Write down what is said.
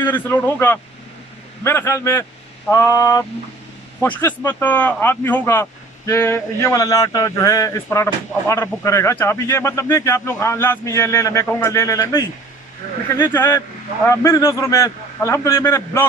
इधर से लोड होगा। मेरे ख्याल में खुशकिस्मत आदमी होगा कि ये वाला लाट जो है इस पर ऑर्डर बुक करेगा। अच्छा, अभी ये मतलब नहीं कि आप लोग हाँ लाजमी ये ले लें, मैं कहूँगा ले ले, नहीं, लेकिन ये जो है मेरी नज़रों में अल्हम्दुलिल्लाह मेरे ब्लॉग।